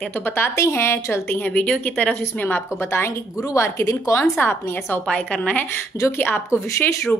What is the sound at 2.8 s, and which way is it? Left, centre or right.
Speech, left.